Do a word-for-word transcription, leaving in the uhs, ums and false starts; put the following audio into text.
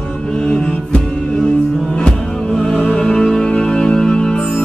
Strawberry Fields forever.